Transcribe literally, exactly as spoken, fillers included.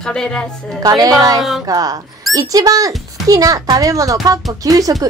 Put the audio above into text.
カレーライス。カレーライスか。一番好きな食べ物、かっこ給食。